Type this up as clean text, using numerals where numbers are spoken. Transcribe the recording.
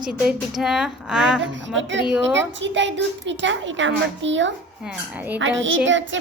চিতই পিঠা, আমার প্রিয়। এটা চিতাই দুধ পিঠা, এটা আমার প্রিয়। হ্যাঁ, আর এটা হচ্ছে।